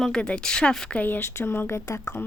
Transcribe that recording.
Mogę dać szafkę jeszcze, mogę taką.